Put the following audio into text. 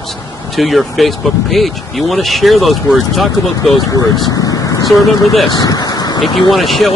To your Facebook page. You want to share those words, talk about those words. So remember this, if you want to show